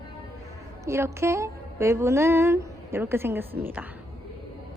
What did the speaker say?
이렇게 외부는 이렇게 생겼습니다.